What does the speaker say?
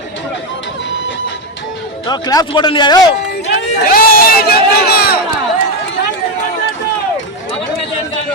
Claps కొట్టండి. అయ్యో.